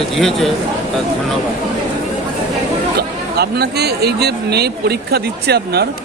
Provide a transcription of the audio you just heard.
দিয়েছে, তার ধন্যবাদ। আপনাকে এই যে মেয়ে পরীক্ষা দিচ্ছে আপনার।